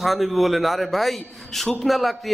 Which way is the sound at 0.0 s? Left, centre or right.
Centre.